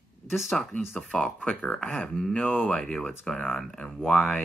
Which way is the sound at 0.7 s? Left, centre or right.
Left.